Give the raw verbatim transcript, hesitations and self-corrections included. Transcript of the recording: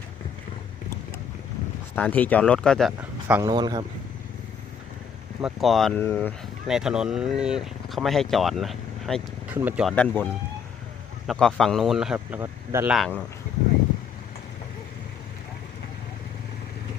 สถานที่จอดรถก็จะฝั่งโน้นครับ เมื่อก่อน ในถนนนี้เขาไม่ให้จอดนะ ให้ขึ้นมาจอดด้านบน แล้วก็ฝั่งนู้นนะครับ แล้วก็ด้านล่างเนอะ